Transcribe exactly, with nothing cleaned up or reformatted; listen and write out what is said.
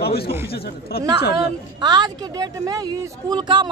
ना, आज के डेट में ये स्कूल का।